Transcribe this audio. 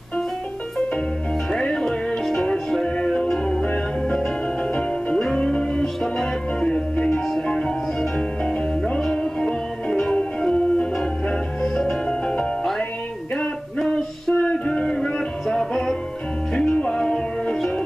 Trailers for sale or rent, rooms to let 50 cents. No phone, no pool, no pets. I ain't got no cigarettes. I bought 2 hours of